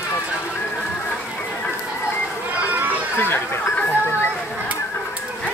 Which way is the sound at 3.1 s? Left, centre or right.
Left.